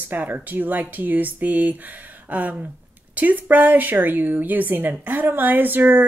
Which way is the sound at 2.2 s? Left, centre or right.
Right.